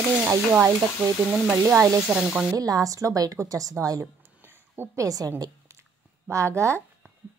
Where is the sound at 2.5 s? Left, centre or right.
Right.